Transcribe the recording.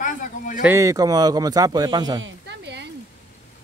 Panza como yo. Sí, como el sapo de panza. También.